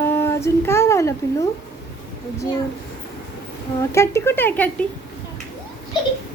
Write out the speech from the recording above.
अजून काय राहिलं पिल्लू? अजून कॅटी कुठे आहे? कॅटी.